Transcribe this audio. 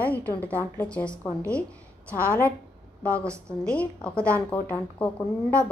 ఇటువంటి దాంట్లో చేసుకోండి, చాలా బాగొస్తుంది. ఒకదానికొకటి అంటుకోకుండా.